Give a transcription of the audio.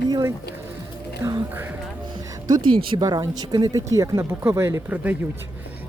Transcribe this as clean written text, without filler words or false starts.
Білий. Так. Тут інші баранчики, не такі, як на Буковелі продають.